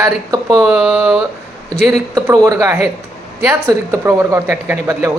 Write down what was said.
जे रिक्त प्रवर्ग आहेत त्याच रिक्त प्रवर्गावर त्या ठिकाणी बदल्या.